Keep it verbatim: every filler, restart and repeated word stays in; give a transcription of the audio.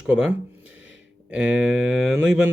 Szkoda. Eee, No i będę.